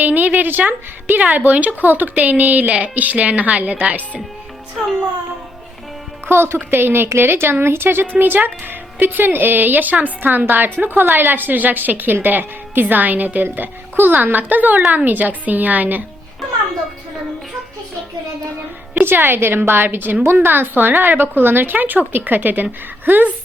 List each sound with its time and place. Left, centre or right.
0.0 s a woman's voice: right
1.2 s speech: right
2.6 s speech: right
2.9 s speech: right
4.8 s a child's voice: centre
6.2 s a woman's voice: right
6.7 s a woman's voice: right
8.1 s speech: right
19.0 s a woman's voice: right
20.2 s a woman's voice: right